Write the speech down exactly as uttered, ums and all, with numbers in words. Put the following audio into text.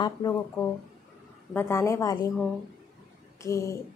आप लोगों को बताने वाली हूँ कि।